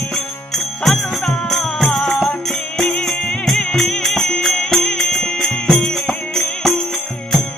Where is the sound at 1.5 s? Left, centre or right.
Centre.